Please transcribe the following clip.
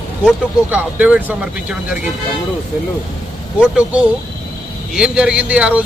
కోర్టుకు ఒక అఫిడవిట్ సమర్పించడం జరిగింది. కోర్టుకు ఏం జరిగింది ఆ రోజు?